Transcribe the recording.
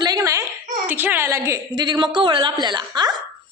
की नाही ती खेळायला घे दीदी, मग कवळलं आपल्याला. हा.